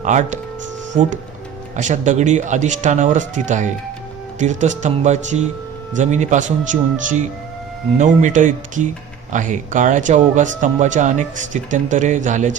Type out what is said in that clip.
8 फूट अशा दगडी अधिष्ठानावर स्थित आहे. तीर्थस्तंभाची जमिनीपासूनची उंची 9 मीटर इतकी आहे. काळाच्या ओघात स्तंभाच्या अनेक स्थित्यंतरे झाल्याचे.